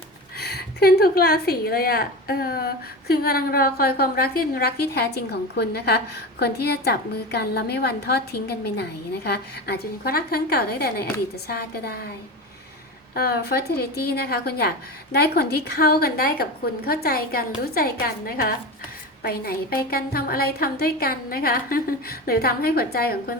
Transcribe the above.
ขึ้นทุกราศีเลยอะ่ะ เออคือกำลังรอคอยความรักที่เป็นรักที่แท้จริงของคุณนะคะ คนที่จะจับมือกันแล้วไม่วันทอดทิ้งกันไปไหนนะคะ อาจจะเป็นความรักครั้งเก่าตั้งแต่ในอดีตชาติก็ได้Fertility นะคะ คุณอยากได้คนที่เข้ากันได้กับคุณเข้าใจกันรู้ใจกันนะคะ ไปไหนไปกันทำอะไรทำด้วยกันนะคะ หรือทำให้หัวใจของคุณ